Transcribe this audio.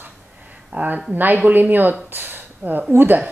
Најголемиот удар.